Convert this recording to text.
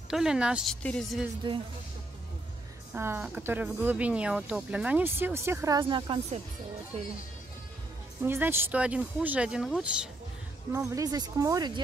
То ли наш 4 звезды, который в глубине утоплен. Они все, у всех разная концепция в отеле. Не значит, что один хуже, один лучше, но близость к морю.